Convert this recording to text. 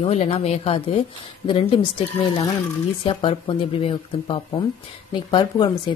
இல்லைனா வேகாது. இந்த ரெண்டு மிஸ்டேக்குமே இல்லாமல் நமக்கு ஈஸியாக பருப்பு வந்து எப்படி வேக வைக்கிறதுன்னு பார்ப்போம். இன்றைக்கி பருப்பு குழம்பு செய்ய.